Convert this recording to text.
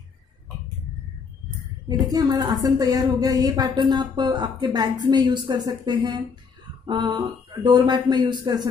ये देखिए हमारा आसन तैयार हो गया। ये पैटर्न आप आपके बैग्स में यूज कर सकते हैं, डोर मैट में यूज कर सकते।